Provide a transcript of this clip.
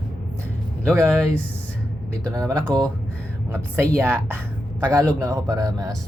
Hello guys! Dito na naman ako, mga Bisaya. Tagalog lang ako para mas